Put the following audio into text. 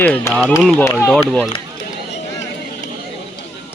দারুণ ball, dot ball.